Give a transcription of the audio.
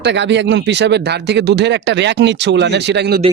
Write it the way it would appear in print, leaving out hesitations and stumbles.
একটা গাভী একদম পিসাবের ধার থেকে দুধের একটা র্যাক নিচ্ছে উলানের, সেটা কিন্তু।